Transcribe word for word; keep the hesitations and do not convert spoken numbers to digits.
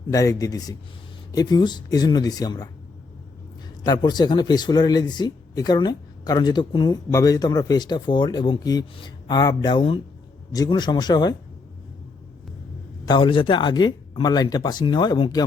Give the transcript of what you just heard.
Direct দিয়ে দিছি। এই ফিউজ এই জন্য দিছি আমরা। তারপর সেখানে ফেস ফেলার রিলে দিছি এই কারণে, কারণ যেহেতু কোনোভাবে যেহেতু আমরা ফেসটা ফল্ট এবং কি আপ ডাউন যে কোনো সমস্যা হয়, তাহলে যাতে আগে আমার লাইনটা পাসিং না হয় এবং কি।